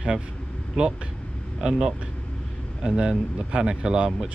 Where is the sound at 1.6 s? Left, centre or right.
Centre.